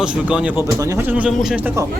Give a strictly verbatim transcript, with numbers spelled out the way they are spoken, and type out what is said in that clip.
Poszły konie po betonie, chociaż możemy usiąść tak o.